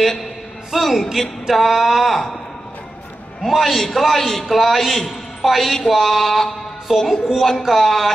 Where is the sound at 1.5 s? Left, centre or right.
Centre.